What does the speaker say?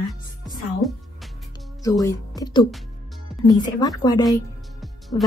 6. Rồi tiếp tục mình sẽ vắt qua đây.